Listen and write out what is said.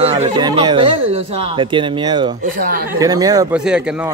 Le tiene miedo. Papel, o sea, le tiene miedo. O sea, tiene miedo, pues sí, es que no.